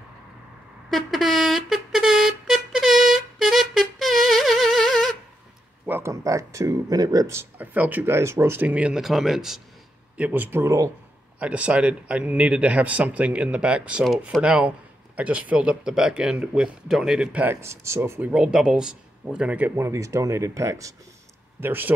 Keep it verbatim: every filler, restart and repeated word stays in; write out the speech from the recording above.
Welcome back to Minute Rips. I felt you guys roasting me in the comments. It was brutal. I decided I needed to have something in the back, so for now, I just filled up the back end with donated packs. So if we roll doubles, we're gonna get one of these donated packs. They're still